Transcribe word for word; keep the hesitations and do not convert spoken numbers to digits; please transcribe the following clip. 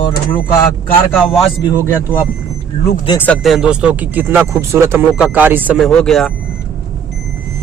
और हम लोग का कार का वॉश भी हो गया, तो आप लुक देख सकते हैं दोस्तों कि कितना खूबसूरत हम लोग का कार इस समय हो गया।